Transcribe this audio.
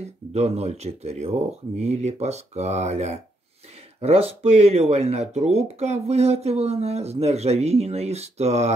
До 0,4 міліпаскаля. Розпилювальна трубка виготовлена з нержавійної сталі.